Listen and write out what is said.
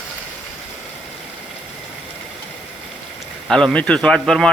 હાલો, મીઠું સ્વાદ પ્રમાણે.